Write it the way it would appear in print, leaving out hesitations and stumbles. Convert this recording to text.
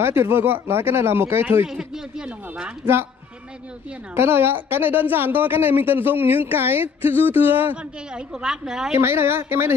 Đấy, tuyệt vời quá. Đấy, cái này là một cái thời. Hết nhiêu tiền không hả bác? Dạ. Hết nhiêu tiền không? Cái này á, cái này đơn giản thôi, cái này mình tận dụng những cái dư thừa. Còn cái ấy của bác đấy. Cái máy này á, cái máy này.